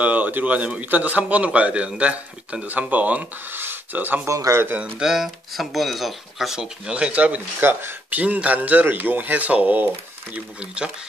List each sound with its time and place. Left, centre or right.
0.0 s a man's voice: right
4.3 s speech: right
5.0 s speech: centre; by 7.4 s right
7.6 s speech: right
8.5 s speech: right
10.3 s a man's voice: right